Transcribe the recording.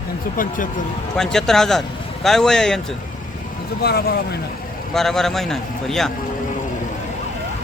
यांचं 75. 75,000. काय वय आहे यांचं? यांचं 12-12 महिना. 12-12 महिना आहे. बरं, या.